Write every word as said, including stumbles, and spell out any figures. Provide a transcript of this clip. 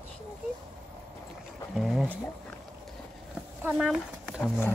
Şimdi. Hı. Tamam. Tamam.